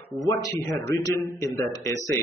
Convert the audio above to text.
what he had written in that essay.